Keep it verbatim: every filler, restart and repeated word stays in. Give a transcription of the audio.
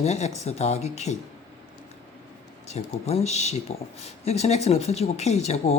x 더하기 k 제곱은 십오. 여기서는 x는 없어지고 k 제곱.